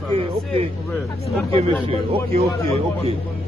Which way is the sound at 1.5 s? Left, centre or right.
Right.